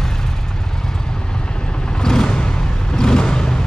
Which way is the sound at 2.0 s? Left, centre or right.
Left.